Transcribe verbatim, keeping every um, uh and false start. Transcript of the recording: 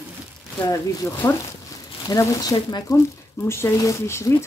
في فيديو آخر. هنا بغيت نشارك معكم المشتريات اللي شريت.